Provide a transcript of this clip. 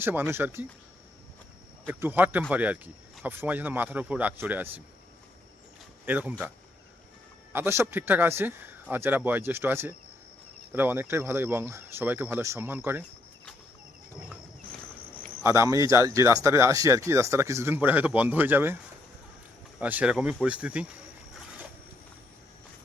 মানুষ আর কি একটু হট টেম্পারে আর কি, সবসময় যেন মাথার উপর রাগ চড়ে আসি এরকমটা। আদার সব ঠিকঠাক আছে। আর যারা বয়োজ্যেষ্ঠ আছে তারা অনেকটাই ভালো এবং সবাইকে ভালো সম্মান করে। আর আমি যে রাস্তাটা আসি আর কি, রাস্তাটা কিছুদিন পরে হয়তো বন্ধ হয়ে যাবে, আর সেরকমই পরিস্থিতি।